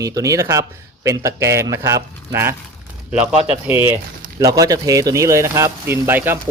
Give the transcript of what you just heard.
มีตัวนี้นะครับเป็นตะแกรงนะครับนะ เราก็จะเทตัวนี้เลยนะครับ ดินใบก้ามป